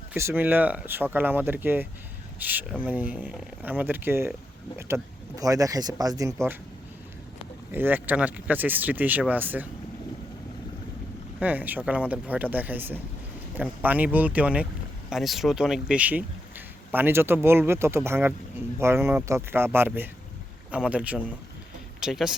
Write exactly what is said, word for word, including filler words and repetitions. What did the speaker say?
কিছু মিলা সকাল আমাদেরকে মানে আমাদেরকে একটা ভয় দেখাইছে পাঁচ দিন পর। এই একটা নারকেল কাছে স্মৃতি হিসেবে আছে। হ্যাঁ, সকাল আমাদের ভয়টা দেখাইছে, কারণ পানি বলতে অনেক, পানির স্রোত অনেক বেশি। পানি যত বলবে তত ভাঙার ভয়ানকতাটা বাড়বে আমাদের জন্য, ঠিক আছে।